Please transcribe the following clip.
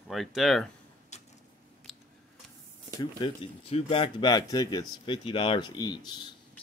Right there. 250, two back-to-back tickets, $50 each.